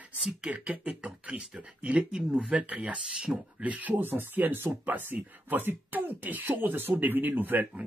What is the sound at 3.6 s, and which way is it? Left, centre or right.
Speech, right.